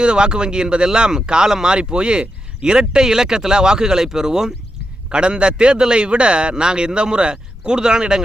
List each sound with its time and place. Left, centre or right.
0.0 s a man's voice: right